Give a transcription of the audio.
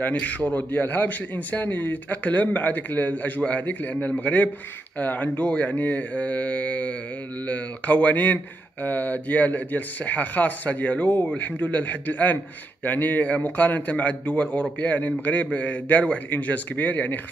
يعني الشروط ديالها باش الإنسان يتأقلم مع ديك الأجواء هذيك، لأن المغرب عنده يعني القوانين ديال الصحة خاصة ديالو، والحمد لله لحد الآن يعني مقارنة مع الدول الأوروبية يعني المغرب دار واحد الإنجاز كبير يعني.